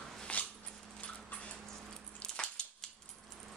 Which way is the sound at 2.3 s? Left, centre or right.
Centre.